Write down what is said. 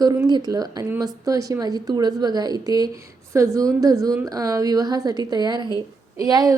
करून घेतलं आणि मस्त अशी माझी तुळस बघा इथे सजून धजून विवाहासाठी तयार आहे. या.